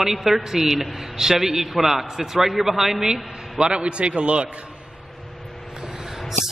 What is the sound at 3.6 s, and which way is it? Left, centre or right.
Speech, right.